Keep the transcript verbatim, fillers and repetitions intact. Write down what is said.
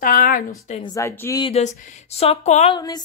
Star, nos tênis Adidas, só cola nesse